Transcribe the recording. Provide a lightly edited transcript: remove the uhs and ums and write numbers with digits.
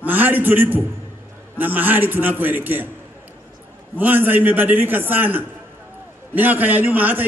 Mahali tulipo na mahali tunapoelekea. Mwanza imebadilika sana. Miaka ya nyuma hata.